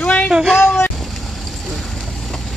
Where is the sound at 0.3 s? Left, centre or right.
Centre.